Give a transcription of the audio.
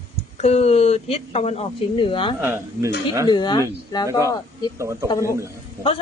คือทิศตะวันออกเฉียงเหนือ เหนือ ทิศเหนือ หนึ่ง แล้วก็ทิศ ตะวันตกเฉียงเหนือ เพราะ